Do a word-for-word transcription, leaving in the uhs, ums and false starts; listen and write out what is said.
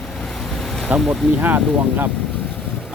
ทั้งหมดมีห้าดวงครับ